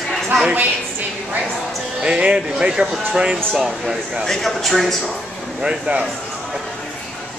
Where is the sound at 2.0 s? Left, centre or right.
Right.